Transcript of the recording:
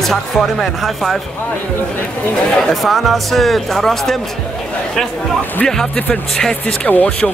Tak for det, mand. High five. Er faren også, har du også stemt? Ja. Vi har haft et fantastisk awardshow.